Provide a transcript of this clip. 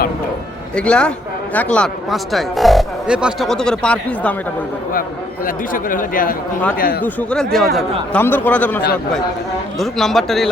এগুলা এক লাখ পাঁচটায়। এই পাঁচটা কত করে পার পিস দাম এটা বলবেন? 200 করে হলে দেওয়া যাবে। পার পিস 200 করে দেওয়া যাবে, দাম দর করা যাবে না সোহাগ ভাই। দর্শক নাম্বারটা।